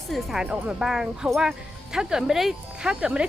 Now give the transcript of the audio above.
สื่อสารออกมาบ้าง เพราะว่าถ้าเกิดไม่ได้